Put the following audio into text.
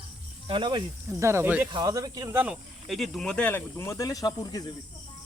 এখন আবার দাঁড়া ভাই। এইটা খাওয়া যাবে কিরকম জানো? এইটি দুমো দেয়া লাগবে, দুমো দিলে সব উড়কে যাবে।